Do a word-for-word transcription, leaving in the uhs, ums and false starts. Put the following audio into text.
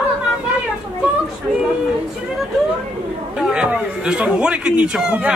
Allemaal bij Zullen we dat doen? Dus dan hoor ik het niet zo goed meer.